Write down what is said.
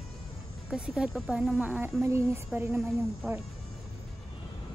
Kasi kahit papaano malinis pa rin naman yung park.